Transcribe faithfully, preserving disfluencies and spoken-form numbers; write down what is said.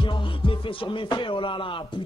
Méfait sur méfait, oh là là.